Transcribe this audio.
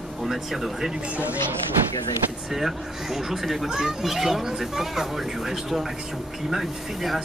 En matière de réduction des émissions de gaz à effet de serre. Bonjour Célia Gauthier. Bonjour. Vous êtes porte-parole du réseau Action Climat, une fédération.